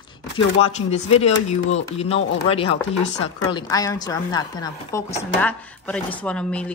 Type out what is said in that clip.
If you're watching this video, you know already how to use a curling iron, so I'm not gonna focus on that, but I just want to mainly